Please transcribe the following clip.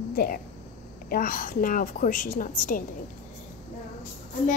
There. Now, of course, she's not standing. Now, I'm